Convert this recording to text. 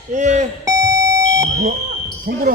1. 뭐야? 정구랑.